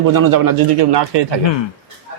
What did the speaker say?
বোঝানো যাবে না যদি কেউ না খেয়ে থাকে।